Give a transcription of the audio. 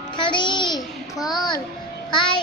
3, 4, 5.